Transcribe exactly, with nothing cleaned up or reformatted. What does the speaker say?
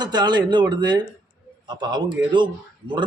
தாளம் என்ன வருது? அப்போ அவங்க ஏதோ முரண்.